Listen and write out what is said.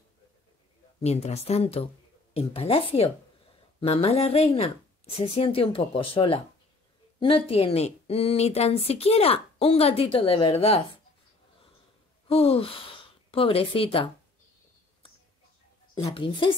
Mientras tanto, en palacio, mamá la reina se siente un poco sola. No tiene ni tan siquiera un gatito de verdad. Uf, pobrecita. La princesa.